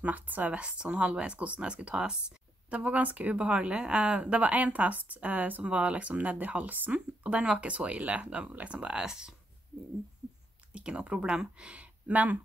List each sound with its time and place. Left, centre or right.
0.0 s speech: right; by 9.3 s centre
10.7 s speech: centre